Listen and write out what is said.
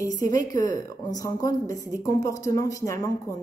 Et c'est vrai qu'on se rend compte que c'est des comportements finalement qu'on